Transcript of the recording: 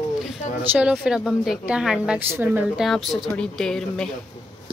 चलो फिर अब हम देखते हैं हैंडबैग्स, फिर मिलते हैं आपसे थोड़ी देर में।